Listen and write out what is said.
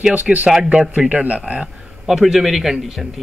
किया, उसके साथ डॉट फिल्टर लगाया और फिर जो मेरी कंडीशन थी।